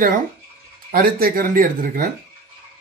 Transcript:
அரைத்தை கரண்டி எடுத்திருக்கிறேன்.